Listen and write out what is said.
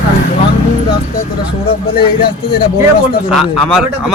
বাঙ্গু রাস্তা তোরা সৌরভ বলে এই রাস্তাতে এটা বড় রাস্তা বেরোবে। আমার।